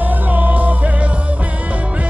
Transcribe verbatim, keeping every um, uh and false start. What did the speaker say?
Lo que es mi